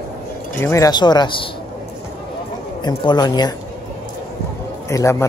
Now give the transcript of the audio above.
Primeras horas en Polonia, el